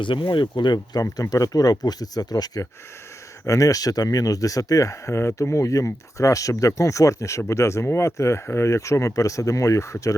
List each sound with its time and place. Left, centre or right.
0.6 s speech: left
1.0 s speech: left
3.4 s speech: left